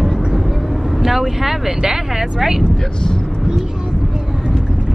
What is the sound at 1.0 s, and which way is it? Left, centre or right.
Speech, centre.